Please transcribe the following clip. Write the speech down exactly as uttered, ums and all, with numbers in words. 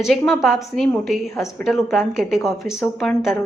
નજીકમાં બાપ્સની મોટી હોસ્પિટલ ઉપરાંત કેટલીક ઓફિસો પણ.